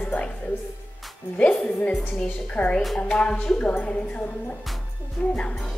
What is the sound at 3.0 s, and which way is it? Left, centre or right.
Speech, centre.